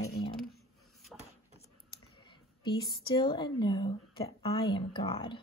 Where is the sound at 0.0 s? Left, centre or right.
Left.